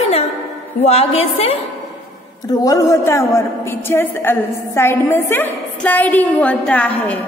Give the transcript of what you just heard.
ना, वो आगे से रोल होता है और पीछे साइड में से स्लाइडिंग होता है।